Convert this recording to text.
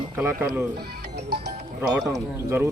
కళాకారులు రావటం జరుగుతుంది.